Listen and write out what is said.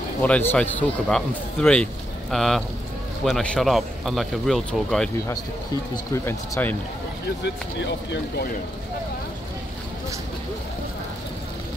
What I decide to talk about, and three, when I shut up, unlike a real tour guide who has to keep his group entertained. Hier sitzen die auf ihren Gäulen.